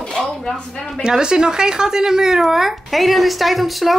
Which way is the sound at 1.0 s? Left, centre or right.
Centre.